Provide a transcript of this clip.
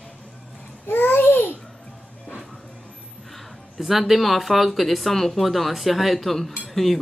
Znate da imala fazu kad je samo hodala s jajetom i.